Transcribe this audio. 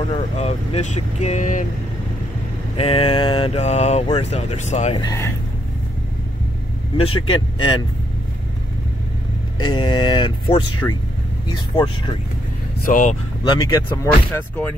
Corner of Michigan and where's the other side? Michigan and 4th Street, East 4th Street. So let me get some more tests going.